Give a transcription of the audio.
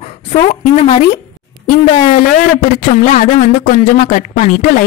So இந்த மாதிரி இந்த லேயரை பிரிச்சோம்ல, அதை வந்து கொஞ்சமாக கட் பண்ணிட்டு.